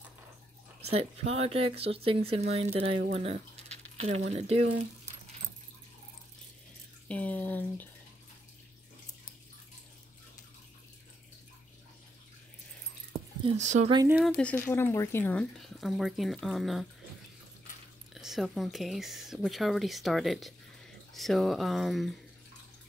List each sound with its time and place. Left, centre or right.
0.8 s speech: right
7.1 s speech: centre
13.4 s speech: right
13.9 s speech: centre
18.1 s speech: centre